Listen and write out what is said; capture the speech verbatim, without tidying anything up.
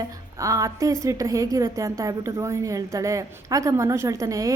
ಅತ್ತೆ ಹೆಸರಿಟ್ರೆ ಹೇಗಿರುತ್ತೆ ಅಂತ ಹೇಳ್ಬಿಟ್ಟು ರೋಹಿಣಿ ಹೇಳ್ತಾಳೆ. ಆಗ ಮನೋಜ್ ಹೇಳ್ತಾನೆ.